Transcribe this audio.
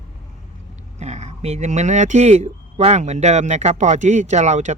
มีเนื้อที่ว่างเหมือนเดิมนะครับ พอที่เราจะ